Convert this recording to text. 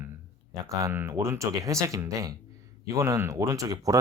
약간 오른쪽에 회색인데 이거는 오른쪽에 보라.